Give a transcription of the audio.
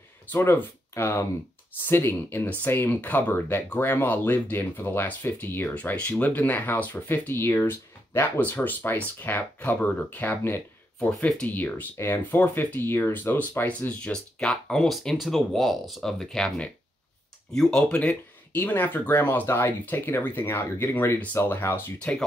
Sort of sitting in the same cupboard that grandma lived in for the last 50 years, right? She lived in that house for 50 years. That was her spice cupboard or cabinet for 50 years. And for 50 years, those spices just got almost into the walls of the cabinet. You open it, even after grandma's died, you've taken everything out, you're getting ready to sell the house, you take